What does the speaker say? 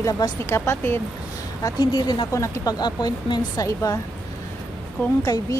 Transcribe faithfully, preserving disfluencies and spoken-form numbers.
Labas ni kapatid at hindi rin ako nakipag-appointment sa iba kong kaibigan.